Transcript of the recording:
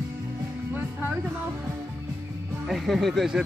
Ich muss Pause machen. Das ist